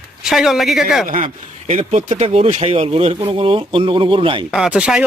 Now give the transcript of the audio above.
শাহিওয়াল নাকি কাকা? হ্যাঁ, এটা প্রত্যেকটা গরু সাইওয়াল গরু, এর কোনো অন্য কোনো গরু নাই। আচ্ছা, শাহিওয়াল।